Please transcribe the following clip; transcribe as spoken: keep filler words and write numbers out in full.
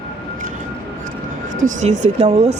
Хтось їздить на велосипеді.